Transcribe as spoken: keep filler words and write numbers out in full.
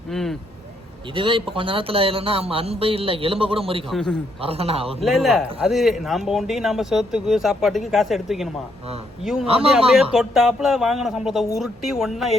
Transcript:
ம். இதுவே இப்ப கொஞ்ச நேரத்துல இல்லைன்னா நம்ம அன்பு இல்ல, எலும்ப கூட முறிக்கும். வரலனா இல்ல இல்ல, அது நாம ஒண்டி நம்ம சோத்துக்கு சாப்பாட்டுக்கு காசு எடுத்து வைக்கணுமா? ஆ. ஆமா, இவங்க வந்து அப்படியே தொட்டாப்புல வாங்கின சம்பளத்தை உருட்டி ஒன்னா.